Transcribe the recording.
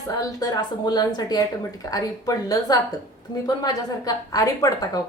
असाल तर असं मुलांसाठी ऑटोमॅटिक आरी पडलं जातं. तुम्ही पण माझ्यासारखं आरी पडता का हो?